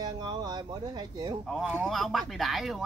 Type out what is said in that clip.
Ngon rồi, mỗi đứa 2 triệu. Ồ, ông bắt đi đãi luôn.